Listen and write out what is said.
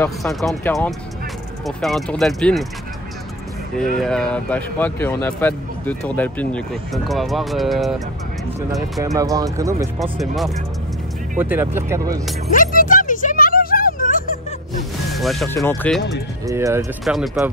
50, 40 pour faire un tour d'Alpine. Et bah, je crois qu'on n'a pas de tour d'Alpine du coup. Donc on va voir si on arrive quand même à avoir un chrono, mais je pense que c'est mort. Oh, t'es la pire cadreuse. Mais putain, mais j'ai mal aux jambes. On va chercher l'entrée et j'espère ne pas